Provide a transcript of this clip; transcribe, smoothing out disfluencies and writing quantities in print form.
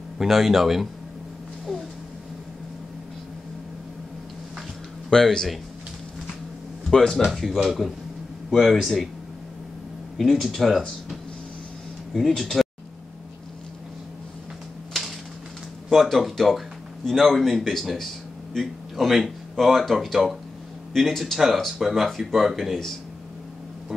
We know you know him. Where is he? Where's Matthew Rogan? Where is he? You need to tell us. You need to tell. Right, doggy dog. You know we mean business. Alright, doggy dog. You need to tell us where Matthew Brogan is.